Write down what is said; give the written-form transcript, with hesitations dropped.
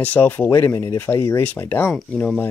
Myself, well, wait a minute, if I erase my down, you know,